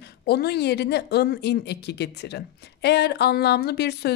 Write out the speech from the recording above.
Onun yerine ın, in eki getirin. Eğer anlamlı bir söz